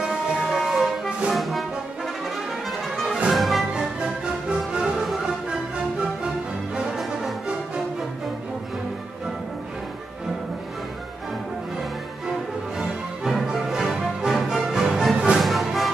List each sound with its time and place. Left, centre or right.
0.0 s music: centre
1.3 s brass instrument: centre
2.9 s music: centre
3.7 s music: centre
12.7 s music: centre